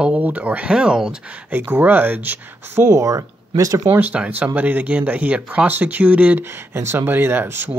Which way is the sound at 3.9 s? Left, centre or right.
Right.